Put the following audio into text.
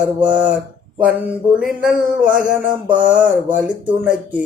வன்புலி நல் வாகனம்பார் வழித்துணைக்கு.